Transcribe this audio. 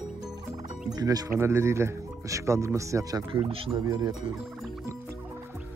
Güneş panelleriyle ışıklandırmasını yapacağım. Köyün dışında bir yere yapıyorum.